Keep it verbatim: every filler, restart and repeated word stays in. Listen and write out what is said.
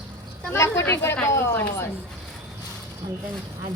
લખોટી પર બસ. આ.